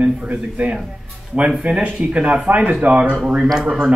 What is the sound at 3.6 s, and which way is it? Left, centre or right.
Speech, centre.